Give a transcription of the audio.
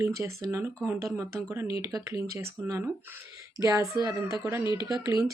Clean చేస్తున్నాను. Counter మొత్తం కూడా నీట్గా క్లీన్ చేసుకున్నాను. గ్యాస్ అదంతా కూడా నీట్గా క్లీన్.